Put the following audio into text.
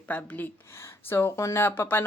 Republic. So, kung napapanood